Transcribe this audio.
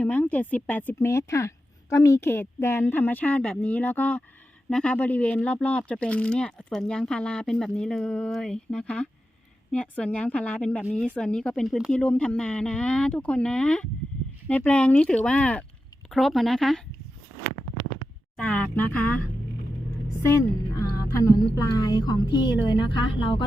มั้ง70-80 เมตรค่ะ ก็มีเขตแดนธรรมชาติแบบนี้แล้วก็นะคะ บริเวณรอบๆจะเป็นเนี่ยสวนยางพาราเป็นแบบนี้เลยนะคะ เนี่ยสวนยางพาราเป็นแบบนี้ส่วนนี้ก็เป็นพื้นที่ร่วมทำนานะ ทุกคนนะ ในแปลงนี้ถือว่าครบอะนะคะ จากนะคะ เส้นถนนปลายของที่เลยนะคะ เราก็